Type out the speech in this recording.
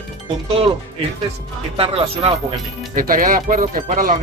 con todos los entes que están relacionados con el mismo. ¿Estaría de acuerdo que fuera la